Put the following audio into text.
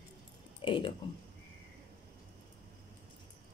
এইরকম।